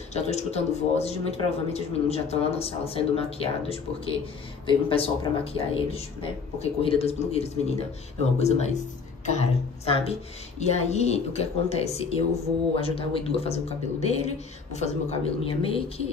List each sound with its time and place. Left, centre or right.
0.1 s speech: left